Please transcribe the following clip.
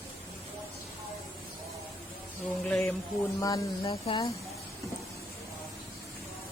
โรงแรมพูนมันนะคะ